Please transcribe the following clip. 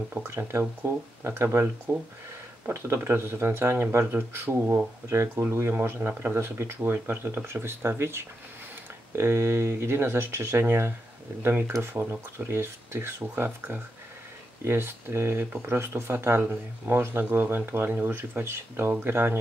Pokrętełku, na kabelku. Bardzo dobre rozwiązanie, bardzo czuło reguluje, można naprawdę sobie czułość bardzo dobrze wystawić. Jedyne zastrzeżenie do mikrofonu, który jest w tych słuchawkach, jest po prostu fatalny. Można go ewentualnie używać do grania.